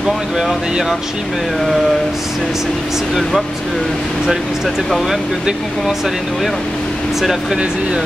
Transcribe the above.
Bon, il doit y avoir des hiérarchies, mais c'est difficile de le voir parce que vous allez constater par vous-même que dès qu'on commence à les nourrir, c'est la frénésie.